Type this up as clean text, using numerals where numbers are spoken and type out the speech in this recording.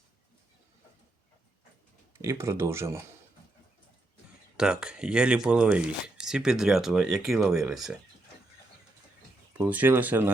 І продовжимо. Так, еле половив їх. Всі підряд, які ловилися. Получилося.